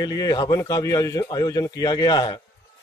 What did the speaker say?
के लिए हवन का भी आयोजन किया गया है।